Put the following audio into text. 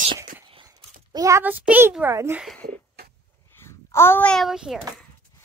We have a speed run all the way over here.